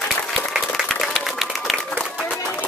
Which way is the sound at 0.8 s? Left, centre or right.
Centre.